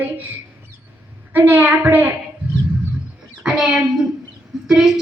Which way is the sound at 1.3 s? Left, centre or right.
Right.